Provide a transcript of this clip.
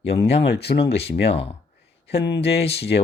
영향을 주는 것이며 현재 시제.